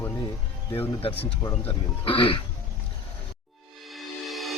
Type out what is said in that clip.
దేవుణ్ణి దర్శించుకోవడం జరిగింది.